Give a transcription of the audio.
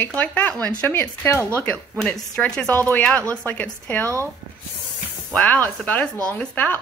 Like that one. Show me its tail. Look at when it stretches all the way out, it looks like its tail. Wow, it's about as long as that